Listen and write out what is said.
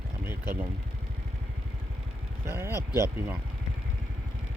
เอามาเฮ็ดขนม แซ่บแซ่บพี่น้อง